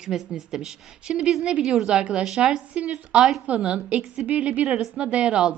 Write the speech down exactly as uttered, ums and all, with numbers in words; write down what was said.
Kümesini istemiş. Şimdi biz ne biliyoruz arkadaşlar? Sinüs alfanın eksi bir ile bir arasında değer aldığını.